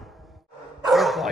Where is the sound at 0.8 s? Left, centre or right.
Centre.